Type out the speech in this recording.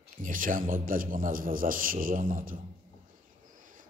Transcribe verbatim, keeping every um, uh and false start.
Nie chciałem oddać, bo nazwa zastrzeżona to.